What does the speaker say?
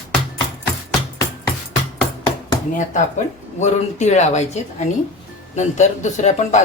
आणि आता आपण वरून तीळ लावायचेत आणि नंतर दुसऱ्या पण बाजू.